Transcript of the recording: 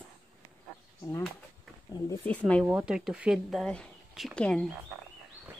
And this is my water to feed the chicken.